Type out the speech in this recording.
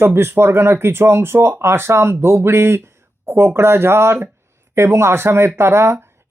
24 পরগনার কিছু অংশ, আসাম, ধুবড়ি, কোকড়াঝাড় এবং আসামের তারা।